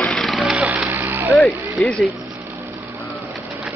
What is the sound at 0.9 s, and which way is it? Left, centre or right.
Vehicle, right.